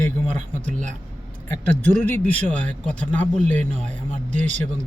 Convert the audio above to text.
আলাইকুম রহমতুল্লাহ। একটা জরুরি বিষয় কথা না বললেই নয়। আমার দেশ এবং